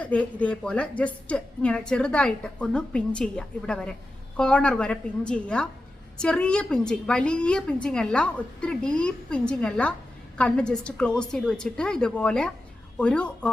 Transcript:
ഇതേപോലെ ജസ്റ്റ് ഇങ്ങനെ ചെറുതായിട്ട് ഒന്ന് പിഞ്ച് ചെയ്യുക. ഇവിടെ വരെ കോർണർ വരെ പിഞ്ച് ചെയ്യുക. ചെറിയ പിഞ്ചിങ്, വലിയ പിഞ്ചിങ് അല്ല, ഒത്തിരി ഡീപ്പ് പിഞ്ചിങ് അല്ല. കണ്ണ് ജസ്റ്റ് ക്ലോസ് ചെയ്ത് വെച്ചിട്ട് ഇതുപോലെ ഒരു